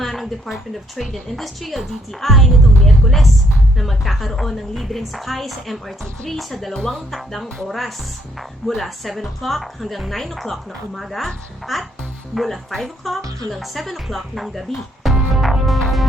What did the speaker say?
Ng Department of Trade and Industry o DTI nitong Miyerkules na magkakaroon ng libreng sakay sa MRT3 sa dalawang takdang oras, mula 7 o'clock hanggang 9 o'clock ng umaga at mula 5 o'clock hanggang 7 o'clock ng gabi.